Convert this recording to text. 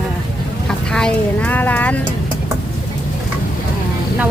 ผัดไทยนะร้าน น